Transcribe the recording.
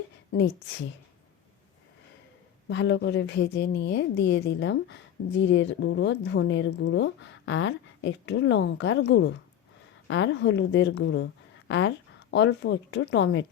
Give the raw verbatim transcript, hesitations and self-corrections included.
নিচ্ছি। ভালো করে ভেজে নিয়ে দিয়ে দিলাম জিরের গুঁড়ো, ধনের গুঁড়ো আর একটু লঙ্কার গুঁড়ো আর হলুদের গুঁড়ো আর অল্প একটু টমেটো।